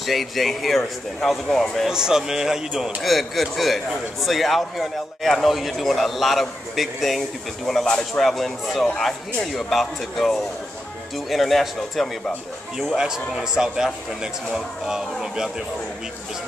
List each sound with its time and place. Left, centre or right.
0.0 s a man's voice: centre
1.9 s a man's voice: centre
7.8 s speech: centre
8.2 s a man's voice: centre
12.7 s speech: centre